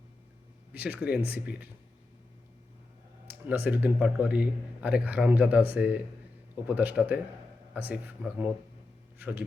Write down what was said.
বিশেষ করে এনসিপির নাসিরুদ্দিন পাটোয়ারি, আরেক হারামজাদা আছে উপদেষ্টাতে আসিফ মাহমুদ সজীব।